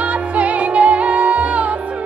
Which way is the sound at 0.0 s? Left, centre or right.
Right.